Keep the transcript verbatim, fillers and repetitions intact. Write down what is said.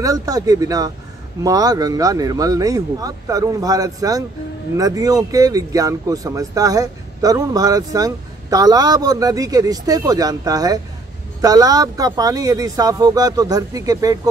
निर्मलता के बिना माँ गंगा निर्मल नहीं होगी। अब तरुण भारत संघ नदियों के विज्ञान को समझता है। तरुण भारत संघ तालाब और नदी के रिश्ते को जानता है। तालाब का पानी यदि साफ होगा तो धरती के पेट को।